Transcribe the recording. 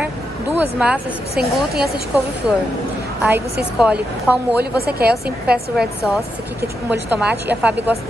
Duas massas sem glúten e essa de couve-flor. Aí você escolhe qual molho você quer. Eu sempre peço red sauce, esse aqui que é tipo molho de tomate. E a Fábio gosta.